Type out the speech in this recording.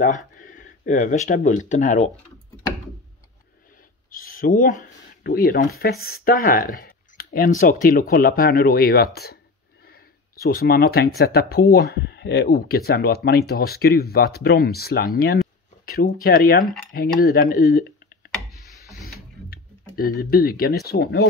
Översta bulten här då. Så, då är de fästa här. En sak till att kolla på här nu då är ju att så som man har tänkt sätta på oket sen då, att man inte har skruvat bromsslangen. Krok här igen, hänger vid den i bygeln. Så, nu har